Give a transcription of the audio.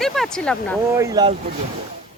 পাচ্ছিলাম না। ওই লাল পর্যন্ত।